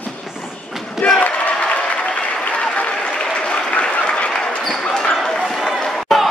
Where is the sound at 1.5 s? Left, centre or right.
Left.